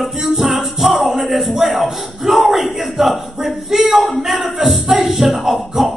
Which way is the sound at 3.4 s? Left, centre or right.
Centre.